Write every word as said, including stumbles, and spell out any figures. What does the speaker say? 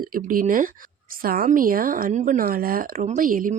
இப்படின்னு சாமியை அன்புனால ரொம்ப எளிமை.